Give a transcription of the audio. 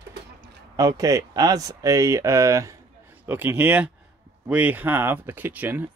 Okay, as a looking here, we have the kitchen.